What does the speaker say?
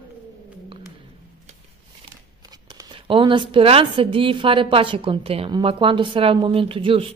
Ho una speranza di fare pace con te, ma quando sarà il momento giusto.